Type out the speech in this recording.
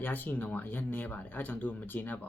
ရရှိနှုန်းကအရမ်းနည်းပါတယ်။အဲဒါကြောင့်သူတို့မကျေနပ်ပါ။